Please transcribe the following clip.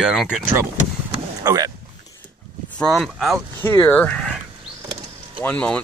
I don't get in trouble. Okay. From out here, one moment.